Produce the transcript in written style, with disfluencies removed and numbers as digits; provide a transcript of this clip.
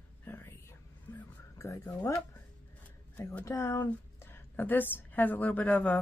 Alrighty, I go up, I go down. Now this has a little bit of a